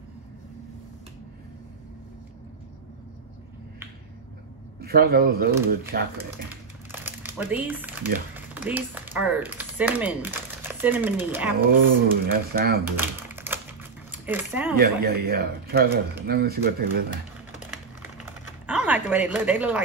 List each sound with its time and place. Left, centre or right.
4.7 s a man's voice: right
6.9 s speech: centre
12.1 s speech: right
12.8 s typing: centre
14.1 s speech: centre
14.8 s speech: right
17.1 s typing: centre
18.7 s speech: centre